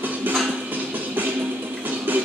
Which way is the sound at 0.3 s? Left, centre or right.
Right.